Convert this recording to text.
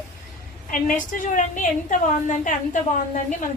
And next చూడండి, ఎంత బాగుందంటే అంత బాగుందండి. మన.